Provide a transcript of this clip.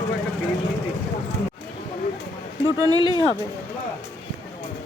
দুটো নিলেই হবে।